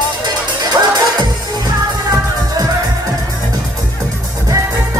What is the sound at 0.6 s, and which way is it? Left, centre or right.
Music, right.